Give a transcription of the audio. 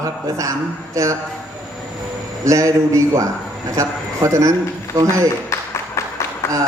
เบอร์3จะ แลดูดีกว่านะครับ เพราะฉะนั้นก็ให้